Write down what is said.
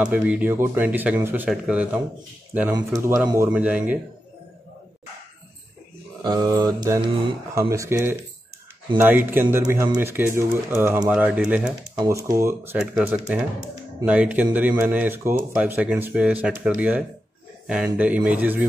यहाँ पे वीडियो को 20 सेकंड्स पे सेट कर देता हूँ। Then हम फिर दोबारा मोर में जाएंगे। Then हम इसके नाइट के अंदर भी हम इसके जो हमारा डिले है हम उसको सेट कर सकते हैं। नाइट के अंदर ही मैंने इसको 5 सेकंड्स पे सेट कर दिया है। एंड इमेजेस भी।